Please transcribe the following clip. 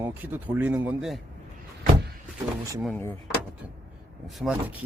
키도 돌리는 건데, 이쪽으로 보시면 요 버튼, 스마트 키.